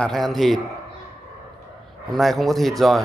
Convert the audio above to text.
Hay ăn thịt. Hôm nay không có thịt rồi.